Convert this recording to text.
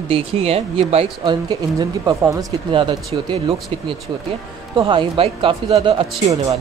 देखी है ये बाइक्स और इनके इंजन की परफॉर्मेंस कितनी ज़्यादा अच्छी होती है, लुक्स कितनी अच्छी होती है। तो हाँ, ये बाइक काफ़ी ज़्यादा अच्छी होने वाली।